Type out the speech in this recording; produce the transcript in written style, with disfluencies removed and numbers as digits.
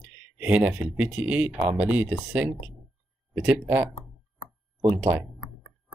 هنا في ال PTA عملية ال sync بتبقى on time.